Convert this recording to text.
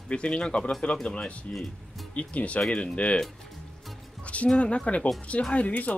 別になんか油吸ってるわけでもないし、一気に仕上げるんで、口の中にこう口に入る以上。